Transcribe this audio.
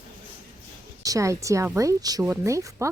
Чай Тіавей чорний в